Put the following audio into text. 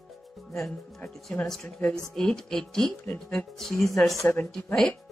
Then 33 minus 25 is 8, 80, 25 threes are 75.